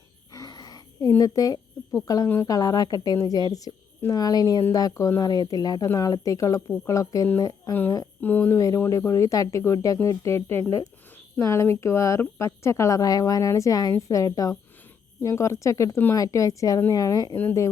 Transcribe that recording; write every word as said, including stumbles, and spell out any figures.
ഇന്നത്തെ പൂക്കളങ്ങ് കളറാക്കട്ടെ എന്ന് വിചാരിച്ചു. നാളെ ഇനി എന്താക്കുമെന്ന് അറിയത്തില്ല കേട്ടോ. നാളത്തേക്കുള്ള പൂക്കളൊക്കെ ഇന്ന് അങ്ങ് മൂന്ന് പേരും കൂടി കൂടി തട്ടിക്കൂട്ടി അങ്ങ് ഇട്ടിട്ടുണ്ട്. നാളെ മിക്കവാറും പച്ച കളറാവാനാണ് ചാൻസ് കേട്ടോ. ഞാൻ കുറച്ചൊക്കെ എടുത്ത് മാറ്റി വെച്ചേർന്നതാണ്. ഇന്ന്.